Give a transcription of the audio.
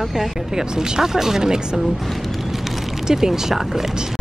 Okay. We're going to pick up some chocolate. We're going to make some dipping chocolate.